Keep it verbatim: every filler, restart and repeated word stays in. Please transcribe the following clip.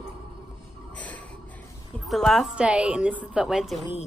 It's the last day and this is what we're doing.